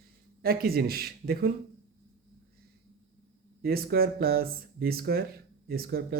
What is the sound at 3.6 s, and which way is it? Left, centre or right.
Speech, right.